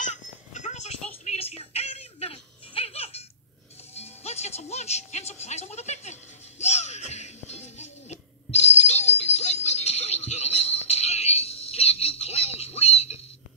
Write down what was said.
The girls are supposed to meet us here any minute. Hey, look! Let's get some lunch and surprise them with a picnic. I'll be right with you fellers in a minute. Hey, can't you clowns read?